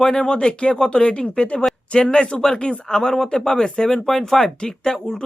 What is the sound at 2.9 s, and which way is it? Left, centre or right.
Speech, centre.